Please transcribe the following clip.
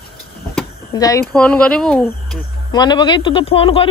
ଯାଇକି ଫୋନ କରିବୁ, ମନେ ପକେଇ। ତୁ ତ ଫୋନ କରିବୁ।